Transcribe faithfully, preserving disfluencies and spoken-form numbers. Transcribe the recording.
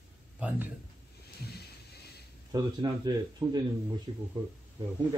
반전. 저도 지난주에 총재님 모시고 그, 그 홍.